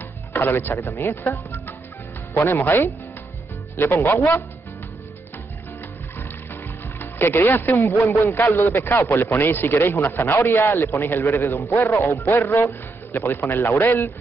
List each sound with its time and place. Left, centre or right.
0.3 s a man's voice: left
7.0 s speech: left
8.1 s speech: left
8.7 s a man's voice: left
12.2 s a man's voice: left
12.4 s speech: left
13.1 s a man's voice: left